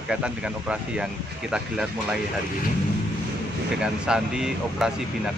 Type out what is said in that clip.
Berkaitan dengan operasi yang kita gelar mulai hari ini dengan sandi Operasi Bina.